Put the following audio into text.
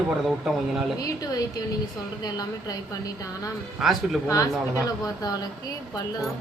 போடுறத விட்டோம் கொஞ்ச நாள். வீட்டு வைத்தியம் நீங்கள் சொல்கிறது எல்லாமே ட்ரை பண்ணிட்டேன். ஆனால் ஹாஸ்பிட்டலுக்கு போகணும், அவ்வளோதான். ஹாஸ்பிட்டலை பொறுத்த அளவுக்கு பல்லு தான்.